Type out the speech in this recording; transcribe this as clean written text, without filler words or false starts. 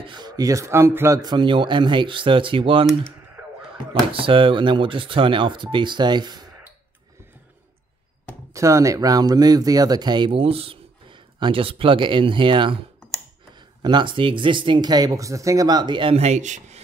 You just unplug from your MH31 like so, and then we'll just turn it off to be safe. Turn it round, remove the other cables and just plug it in here. And that's the existing cable, because the thing about the MH